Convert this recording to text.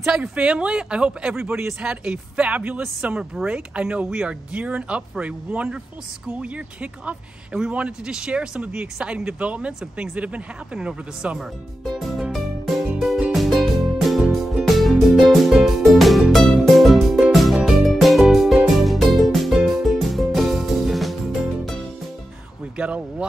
Tiger family, I hope everybody has had a fabulous summer break. I know we are gearing up for a wonderful school year kickoff, and we wanted to just share some of the exciting developments and things that have been happening over the summer. We've got a lot